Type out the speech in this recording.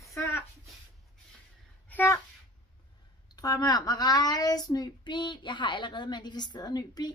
Før. Her drømmer jeg om at rejse, ny bil. Jeg har allerede manifesteret en ny bil.